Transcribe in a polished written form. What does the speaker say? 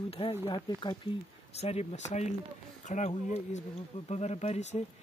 है। यहाँ पे काफ़ी सारे मसाइल खड़ा हुई है इस बर्फबारी से।